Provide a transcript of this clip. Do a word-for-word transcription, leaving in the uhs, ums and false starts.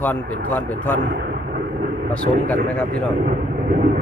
ท่อนเป็นท่อนเป็นท่อน ผสมกันนะครับพี่น้อง